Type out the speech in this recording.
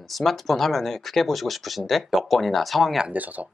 스마트폰 화면을 크게 보시고 싶으신데 여건이나 상황이 안 되셔서.